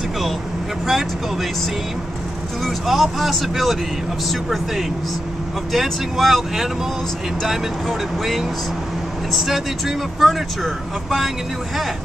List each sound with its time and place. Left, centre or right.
2.6 s speech: centre
9.3 s speech: centre